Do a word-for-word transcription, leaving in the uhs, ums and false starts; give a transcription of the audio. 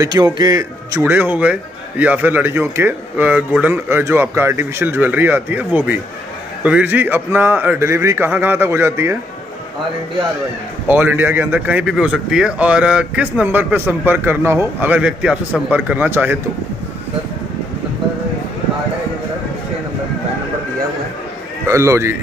लड़कियों के चूड़े हो गए या फिर लड़कियों के गोल्डन जो आपका आर्टिफिशियल ज्वेलरी आती है वो भी। तो वीर जी, अपना डिलीवरी कहाँ कहाँ तक हो जाती है? All India, all world. All India के अंदर कहीं भी भी हो सकती है। और किस नंबर पर संपर्क करना हो अगर व्यक्ति आपसे संपर्क करना चाहे तो? Sir number card है जो मेरा, पीछे number mobile number दिया हुआ है। लो जी।